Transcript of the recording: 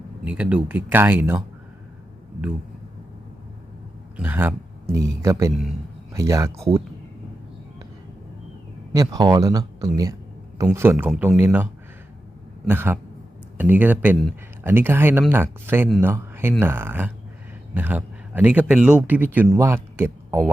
นี่ก็ดูใกล้ๆเนาะ ดู นะครับ นี่ก็เป็นพญาครุฑ เนี่ยพอแล้วเนาะตรงเนี้ยตรงส่วนของตรงนี้เนาะ นะครับ อันนี้ก็จะเป็นอันนี้ก็ให้น้ำหนักเส้นเนาะให้หนา นะครับ อันนี้ก็เป็นรูปที่พี่จุนวาดเก็บเอาไว้